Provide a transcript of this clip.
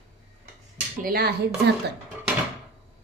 टाकलेला आहे झाकण.